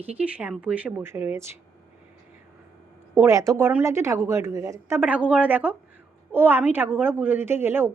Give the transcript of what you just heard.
দেখি কি শ্যাম্পু এসে বসে রয়েছে। ওর এত গরম লাগছে ঠাকুর ঘরে ঢুকে গেছে। তারপর ঠাকুর ঘরে দেখো, ও আমি ঠাকুর ঘরে পুজো দিতে গেলে ও।